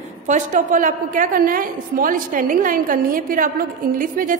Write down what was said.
First of all आपको क्या करना है, small standing line करनी है। फिर आप लोग इंग्लिश में जैसे।